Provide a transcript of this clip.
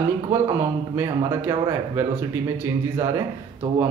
Unequal amount में हमारा क्या हो रहा है, वेलोसिटी में चेंजेस आ रहे हैं, तो वो।